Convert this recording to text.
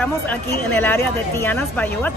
Estamos aquí en el área de Tiana's Bayou.